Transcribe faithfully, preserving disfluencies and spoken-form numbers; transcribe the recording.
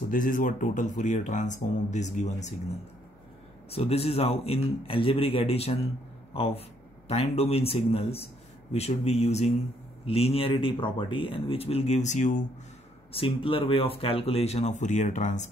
So this is what total Fourier transform of this given signal. So this is how in algebraic addition of time domain signals we should be using linearity property, and which will gives you simpler way of calculation of Fourier transform.